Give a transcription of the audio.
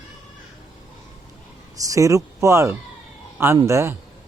செருப்பால் அந்த.